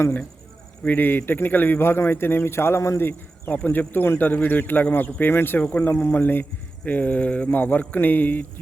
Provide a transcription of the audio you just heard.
వీడి టెక్నికల్ విభాగం అయితేనేమి చాలామంది పాపం చెప్తూ ఉంటారు, వీడు ఇట్లాగా మాకు పేమెంట్స్ ఇవ్వకుండా మమ్మల్ని మా వర్క్ని.